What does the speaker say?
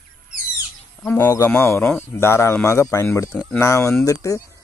அமோகமாக வரும். தாராளமாக பயன்படுத்துங்க. நான் வந்துட்டு